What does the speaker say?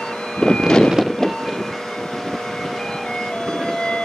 (no speech)